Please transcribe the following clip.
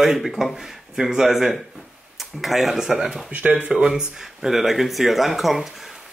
Bekommen, beziehungsweise Kai hat das halt einfach bestellt für uns, weil der da günstiger rankommt.